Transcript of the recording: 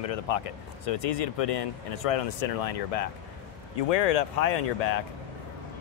Of the pocket. So it's easy to put in, and it's right on the center line of your back. You wear it up high on your back.